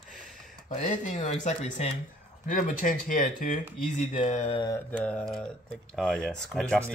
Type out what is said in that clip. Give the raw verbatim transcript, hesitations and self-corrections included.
But everything is exactly the same. A little bit change here too. Easy the the, the Oh yeah, screws.